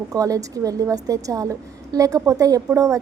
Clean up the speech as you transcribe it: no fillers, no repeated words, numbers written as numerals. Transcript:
కాలేజీకి వెళ్ళి వస్తే చాలు. లేకపోతే ఎప్పుడో.